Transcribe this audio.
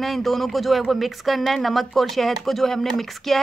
इन दोनों को जो है वो मिक्स करना है। नमक और शहद को जो है हमने मिक्स किया है।